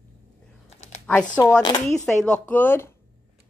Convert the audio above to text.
I saw these. They look good.